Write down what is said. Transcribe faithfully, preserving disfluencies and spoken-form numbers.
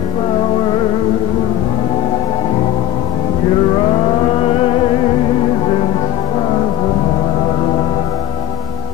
Flowers, your eyes and stars above.